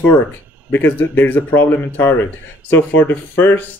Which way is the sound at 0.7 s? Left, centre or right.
Left.